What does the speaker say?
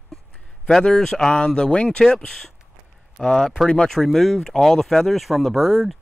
Feathers on the wingtips, pretty much removed all the feathers from the bird.